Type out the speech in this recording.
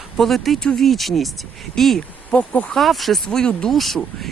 Полетить у вічність і, покохавши свою душу.